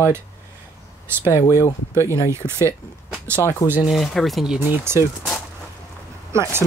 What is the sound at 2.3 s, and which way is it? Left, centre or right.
Speech, right.